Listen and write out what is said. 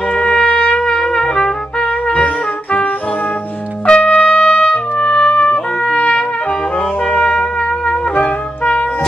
Welcome home. Welcome back home.